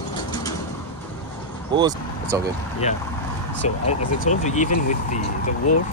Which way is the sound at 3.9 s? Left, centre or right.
Centre.